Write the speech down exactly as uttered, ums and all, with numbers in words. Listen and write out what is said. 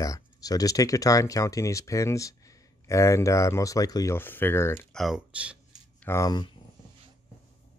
Yeah, so just take your time counting these pins, and uh, most likely you'll figure it out. Um,